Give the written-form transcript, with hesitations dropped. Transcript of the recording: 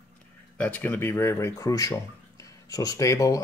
That's going to be very, very crucial. So stable.